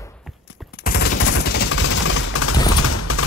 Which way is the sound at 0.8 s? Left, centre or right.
Left.